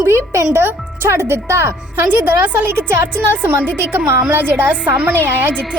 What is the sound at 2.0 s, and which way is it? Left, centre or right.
A woman's voice, right.